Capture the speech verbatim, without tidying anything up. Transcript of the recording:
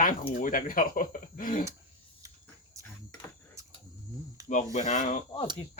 างกูจากเดียว บอกไปหาเขา โอ้ผิด